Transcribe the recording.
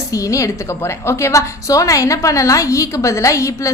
சின்னு எடுத்துக்க போகிறேன். ஓகேவா? ஸோ நான் என்ன பண்ணலாம், இக்கு பதிலாக இ ப்ளஸ்